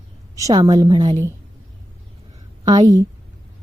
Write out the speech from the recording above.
श्यामल म्हणाली. आई.